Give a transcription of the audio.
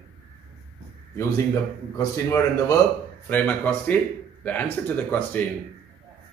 Using the question word and the verb, frame a question, the answer to the question.